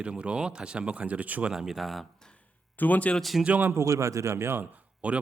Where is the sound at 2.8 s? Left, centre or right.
Left.